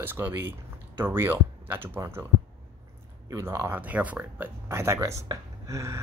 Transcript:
It's going to be the real Natural Born Thriller. Even though I don't have the hair for it, but I digress.